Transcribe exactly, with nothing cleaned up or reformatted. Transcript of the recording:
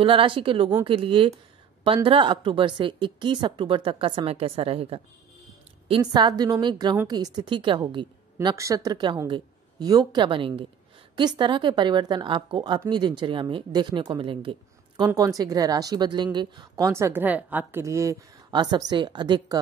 तुला राशि के लोगों के लिए पंद्रह अक्टूबर से इक्कीस अक्टूबर तक का समय कैसा रहेगा? इन सात दिनों में ग्रहों की स्थिति क्या होगी, नक्षत्र क्या होंगे, योग क्या बनेंगे, किस तरह के परिवर्तन आपको अपनी दिनचर्या में देखने को मिलेंगे, कौन कौन से ग्रह राशि बदलेंगे, कौन सा ग्रह आपके लिए सबसे अधिक।